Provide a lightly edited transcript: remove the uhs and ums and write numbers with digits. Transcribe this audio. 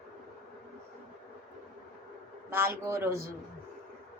నాలుగో రోజు.